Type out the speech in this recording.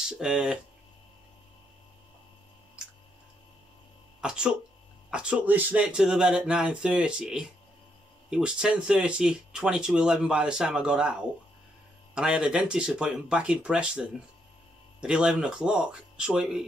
I took this snake to the vet at 9:30. It was 10:30, 20 to 11 by the time I got out, and I had a dentist appointment back in Preston at 11 o'clock. So